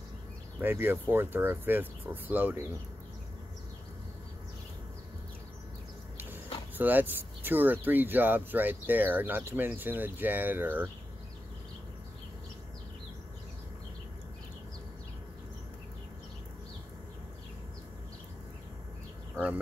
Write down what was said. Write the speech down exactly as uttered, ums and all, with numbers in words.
Maybe a fourth or a fifth for floating. So that's two or three jobs right there, not to mention a janitor or a